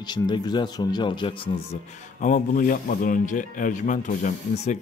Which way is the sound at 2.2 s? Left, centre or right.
Left.